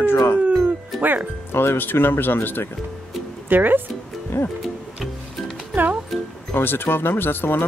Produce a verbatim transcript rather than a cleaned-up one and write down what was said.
Draw. Where? Oh, there was two numbers on this ticket. There is? Yeah. No. Oh, is it twelve numbers? That's the one number?